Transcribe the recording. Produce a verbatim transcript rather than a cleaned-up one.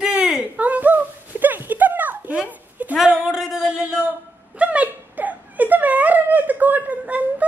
അമ്പോ, ഇത് ഇതല്ല. ഞാൻ ഓർഡർ ചെയ്തതല്ലല്ലോ. ഇത് മറ്റേ, ഇത് വേറൊരു ഇത് കോട്ട്. എന്താ?